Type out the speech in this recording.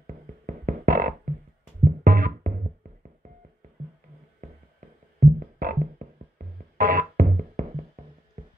(no speech)